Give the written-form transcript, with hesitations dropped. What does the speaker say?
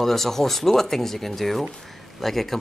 Well, there's a whole slew of things you can do, like a